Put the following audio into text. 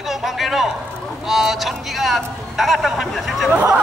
뜨거운 관계로 전기가 나갔다고 합니다. 실제로.